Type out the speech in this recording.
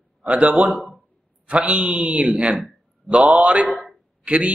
Ataupun fa'il kan. Darib. Karim.